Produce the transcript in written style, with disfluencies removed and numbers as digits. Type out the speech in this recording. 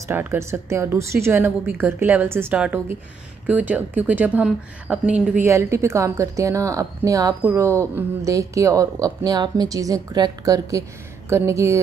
Start कर सकते हैं। और दूसरी जो है ना वो भी घर के लेवल से स्टार्ट होगी, क्योंकि जब हम अपनी इंडिविजुअलिटी पे काम करते हैं ना, अपने आप को देख के और अपने आप में चीज़ें करेक्ट करके करने की।